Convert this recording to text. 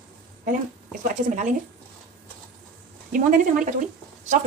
पहले हम इसको अच्छे से मिला लेंगे। ये मोन देने से हमारी कचौड़ी सॉफ्ट।